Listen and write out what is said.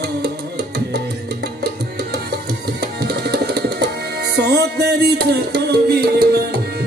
सौ तेरी जदों भी मैं।